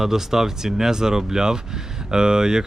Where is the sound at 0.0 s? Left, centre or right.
Centre.